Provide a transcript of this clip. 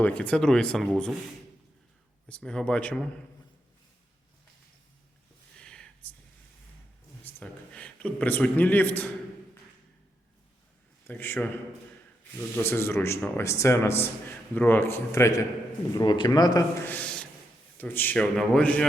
Великий. Це другий санвузол. Ось ми його бачимо. Ось так. Тут присутній ліфт. Так що досить зручно. Ось це у нас друга, третя, ну, друга кімната. Тут ще одна лоджія.